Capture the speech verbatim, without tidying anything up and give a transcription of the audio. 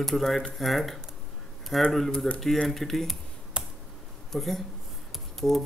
To write add, add will be the T entity. Okay, O.